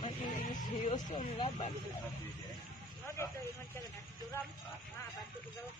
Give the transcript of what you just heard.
Seryoso ang laban.